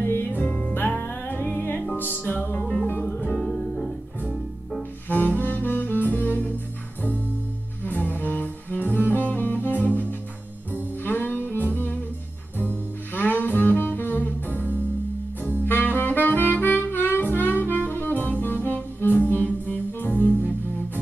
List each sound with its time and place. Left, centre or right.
0.0 s music: left
2.6 s music: centre
2.9 s music: left
3.3 s music: centre
5.1 s saxophone: left
7.8 s bowed string instrument: left
10.7 s music: left
12.5 s double bass: left
15.4 s music: left